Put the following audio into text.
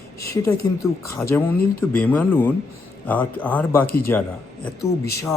সেটা কিন্তু খাজা মঞ্জিল তো বেমালুন, আর বাকি যারা এত বিশাল।